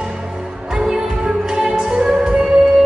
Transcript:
When you're prepared to.